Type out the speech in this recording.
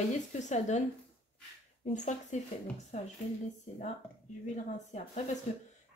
Voyez ce que ça donne une fois que c'est fait. Donc ça, je vais le laisser là. Je vais le rincer après parce que